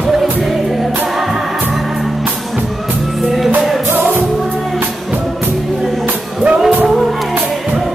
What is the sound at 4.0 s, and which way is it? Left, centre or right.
Music, right.